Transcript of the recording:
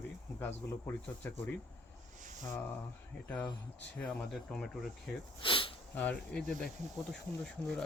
গাছগুলো পরিচর্যা করি। এটা হচ্ছে আমাদের টমেটোর ক্ষেত। আর এই যে দেখেন কত সুন্দর সুন্দর।